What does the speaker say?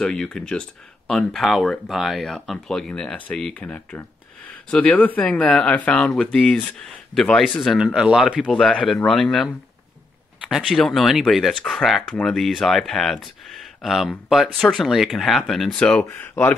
So you can just unpower it by unplugging the SAE connector. So the other thing that I found with these devices, and a lot of people that have been running them, I actually don't know anybody that's cracked one of these iPads, but certainly it can happen. And so a lot of